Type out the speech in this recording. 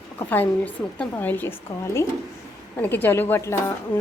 ఒక 5 మినిట్స్ మొత్తం బాయిల్ చేసుకోవాలి. మనకి జలుబు అట్లా ఉన్న.